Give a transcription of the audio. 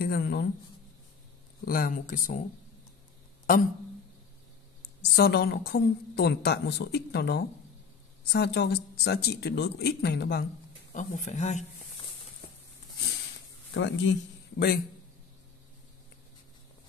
Thấy rằng nó là một cái số âm. Do đó nó không tồn tại một số x nào đó sao cho cái giá trị tuyệt đối của x này nó bằng âm 1,2. Các bạn ghi B.